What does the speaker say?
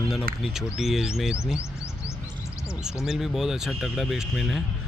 अपनी छोटी एज में इतनी। सोमिल भी बहुत अच्छा तगड़ा बैट्समैन है।